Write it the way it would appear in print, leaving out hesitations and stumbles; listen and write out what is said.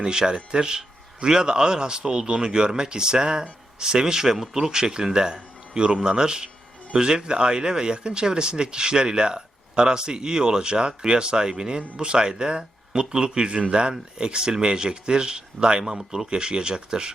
işarettir. Rüyada ağır hasta olduğunu görmek ise sevinç ve mutluluk şeklinde yorumlanır. Özellikle aile ve yakın çevresindeki kişiler ile arası iyi olacak rüya sahibinin bu sayede mutluluk yüzünden eksilmeyecektir. Daima mutluluk yaşayacaktır.